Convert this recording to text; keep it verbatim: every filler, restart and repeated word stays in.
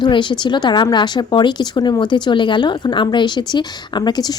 এসেছিল, তারা আমরা আসার পরেই কিছুক্ষণের মধ্যে চলে গেল। এখন আমরা এসেছি, আমরা কিছু।